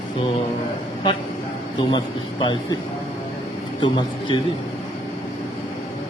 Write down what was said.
So hot, too much spicy, too much chili.